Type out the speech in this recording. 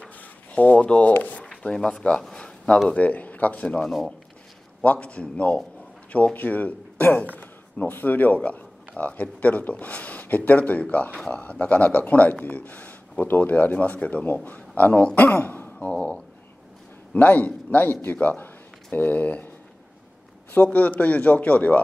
報道といいますか、などで、各地のワクチンの供給の数量が減ってるというか、なかなか来ないということでありますけれども、ないないっていうか、不足という状況では。